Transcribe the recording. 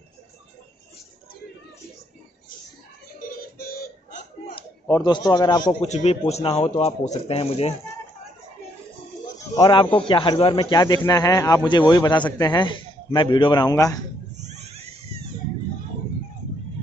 और दोस्तों अगर आपको कुछ भी पूछना हो तो आप पूछ सकते हैं मुझे, और आपको क्या हरिद्वार में क्या देखना है आप मुझे वो भी बता सकते हैं, मैं वीडियो बनाऊंगा।